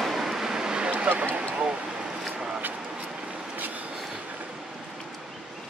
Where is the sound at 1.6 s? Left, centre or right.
Right.